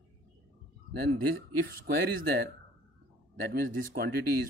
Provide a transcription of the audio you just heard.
Then this, if square is there, that means this quantity is